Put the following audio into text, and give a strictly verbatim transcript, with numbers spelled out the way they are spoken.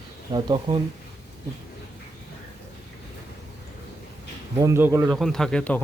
তখন বন জঙ্গলে যখন থাকে তখন।